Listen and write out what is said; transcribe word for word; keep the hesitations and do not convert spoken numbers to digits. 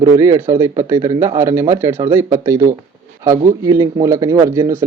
February ಎರಡು ಸಾವಿರದ ಇಪ್ಪತ್ತೈದರಿಂದ ಆರನೇ ಮಾರ್ಚ್ ಎರಡು ಸಾವಿರದ ಇಪ್ಪತ್ತೈದು. ಹಾಗೂ ಈ ಲಿಂಕ್ ಮೂಲಕ ನೀವು ಅರ್ಜಿಯನ್ನು.